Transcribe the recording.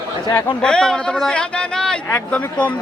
আচ্ছা, এখন বর্তমানে তো বোধহয় একদমই কম।